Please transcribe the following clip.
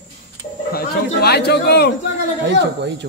Ay, Choco, ay, Choco. Ahí, Choco, ahí, Choco.